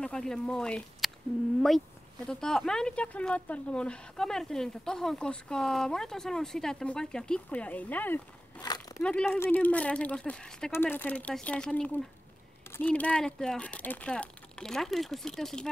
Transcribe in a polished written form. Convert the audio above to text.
Kaikille moi! Moi! Ja mä en nyt jaksanut laittaa mun kameratelinettä tohon, koska monet on sanonut sitä, että mun kaikkia kikkoja ei näy. Mä kyllä hyvin ymmärrän sen, koska sitä kameratelinettä sitä ei saa niin väännettyä, että ne näkyis, kun sitten jos se.